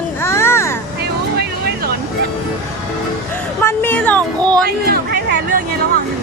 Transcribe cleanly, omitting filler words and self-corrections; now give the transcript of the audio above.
อ่ะ ไม่รู้ไม่รู้ไม่สน มันมีสองคน ให้เลือกให้แพ้เลือกไงระหว่าง